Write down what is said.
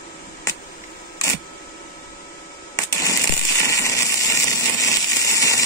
(no speech)